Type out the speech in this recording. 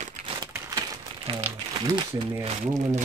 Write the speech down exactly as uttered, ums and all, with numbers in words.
uh, loose in there, rolling.